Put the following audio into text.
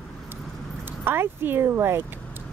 I feel like